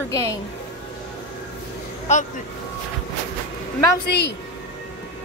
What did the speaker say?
Game. Oh, Mousy.